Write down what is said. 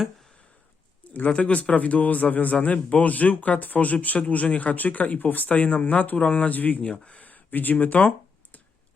Dlatego jest prawidłowo zawiązany, bo żyłka tworzy przedłużenie haczyka i powstaje nam naturalna dźwignia. Widzimy to?